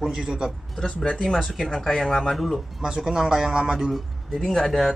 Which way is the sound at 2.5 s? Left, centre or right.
Centre.